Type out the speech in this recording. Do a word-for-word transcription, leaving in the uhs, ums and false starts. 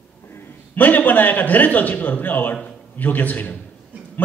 मैले बनाएका धेरै चलचित्रहरू पनि अवार्ड योग्य छैनन्।